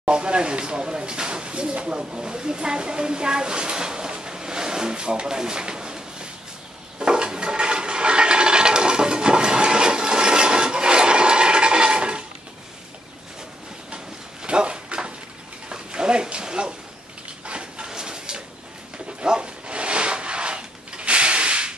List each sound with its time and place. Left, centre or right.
0.0 s speech: right
7.0 s toilet flush: right
13.9 s a sound: right
19.2 s dog: right